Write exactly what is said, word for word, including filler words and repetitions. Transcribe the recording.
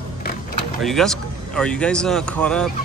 Are you guys, are you guys uh, caught up?